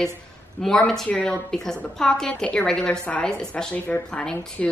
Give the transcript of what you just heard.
More material because of the pocket. Get your regular size, especially if you're planning to